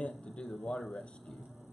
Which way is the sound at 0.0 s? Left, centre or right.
Left.